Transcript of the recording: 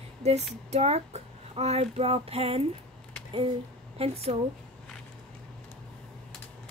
This dark eyebrow pen and pencil.